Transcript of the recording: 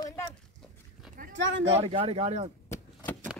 Gari, gari, gari.